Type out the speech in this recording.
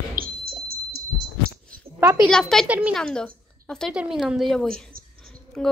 Papi, la estoy terminando. La estoy terminando, ya voy.